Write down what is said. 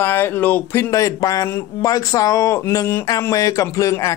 តែលោកភីនដេតបានបើកសោនិងអាមេកំភ្លើងអា